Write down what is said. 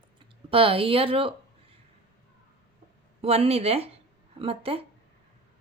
Year 1 ಇದೆ ಮತ್ತು.